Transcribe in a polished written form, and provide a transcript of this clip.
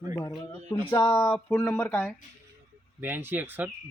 बरं बरं तुमचा फोन नंबर काय आहे? 8261.